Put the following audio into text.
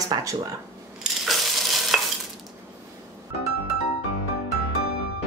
Spatula.